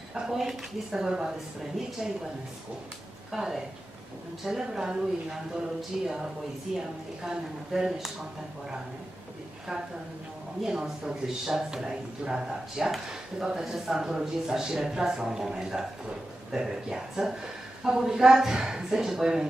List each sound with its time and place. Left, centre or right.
0.1 s speech: centre
3.3 s speech: centre
10.6 s speech: centre